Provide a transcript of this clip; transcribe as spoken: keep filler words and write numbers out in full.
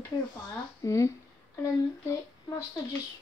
Purifier, Mm. and then they must have just.